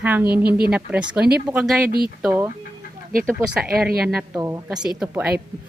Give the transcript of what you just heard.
Hangin, hindi na presko. Hindi po kagaya dito. Dito po sa area na to. Kasi ito po ay